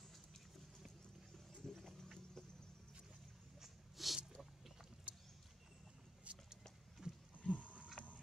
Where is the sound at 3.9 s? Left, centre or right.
Centre.